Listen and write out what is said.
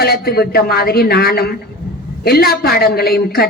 வளர்த்து விட்ட மாதிரி நானும் எல்லா பாடங்களையும்.